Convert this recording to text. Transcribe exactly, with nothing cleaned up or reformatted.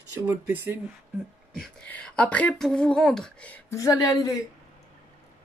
Sur votre P C. Après, pour vous rendre, vous allez aller.